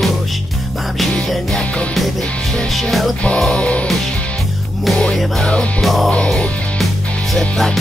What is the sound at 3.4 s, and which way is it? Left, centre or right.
Music, centre.